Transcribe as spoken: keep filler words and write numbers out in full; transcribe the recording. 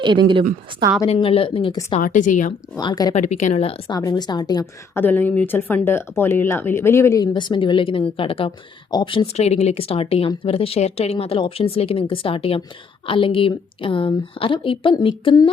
ഏതെങ്കിലും സ്ഥാപനങ്ങൾ നിങ്ങൾക്ക് സ്റ്റാർട്ട് ചെയ്യാം, ആൾക്കാരെ പഠിപ്പിക്കാനുള്ള സ്ഥാപനങ്ങൾ സ്റ്റാർട്ട് ചെയ്യാം. അതുപോലെ തന്നെ മ്യൂച്വൽ ഫണ്ട് പോലെയുള്ള വലിയ വലിയ വലിയ ഇൻവെസ്റ്റ്മെൻറ്റുകളിലേക്ക് നിങ്ങൾക്ക് കടക്കാം. ഓപ്ഷൻസ് ട്രേഡിങ്ങിലേക്ക് സ്റ്റാർട്ട് ചെയ്യാം. വെറുതെ ഷെയർ ട്രേഡിംഗ് മാത്രമല്ല, ഓപ്ഷൻസിലേക്ക് നിങ്ങൾക്ക് സ്റ്റാർട്ട് ചെയ്യാം. അല്ലെങ്കിൽ കാരണം ഇപ്പം നിൽക്കുന്ന.